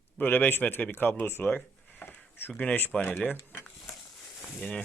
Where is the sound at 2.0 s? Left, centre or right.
Left.